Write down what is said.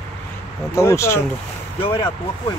Это лучше, чем Говорят, плохой.